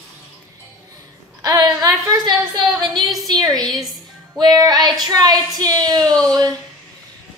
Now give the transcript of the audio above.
My first episode of a new series where I try to